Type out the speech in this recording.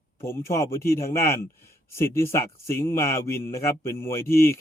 ผมชอบไปที่ทางด้านสิทธิศักดิ์สิงห์มาวินนะครับเป็นมวยที่